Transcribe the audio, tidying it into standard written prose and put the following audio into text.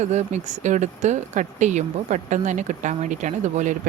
ഇത് മിക്സ് എടുത്ത് കട്ട് ചെയ്യുമ്പോൾ പെട്ടെന്ന് തന്നെ കിട്ടാൻ വേണ്ടിയിട്ടാണ് ഇതുപോലെ ഒരു.